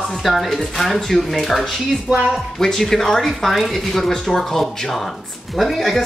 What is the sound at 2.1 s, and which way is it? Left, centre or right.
Speech, right.